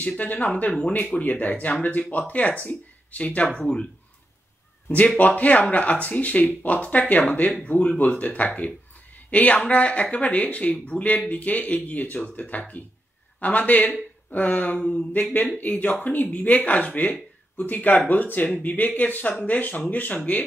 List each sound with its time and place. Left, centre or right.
0.2 s speech: left